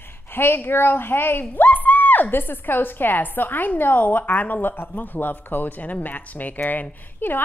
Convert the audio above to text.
Hey girl, hey, what's up? This is Coach Cass. So I know I'm a love coach and a matchmaker, and you know,